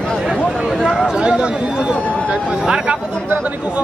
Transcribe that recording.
আর কাকু।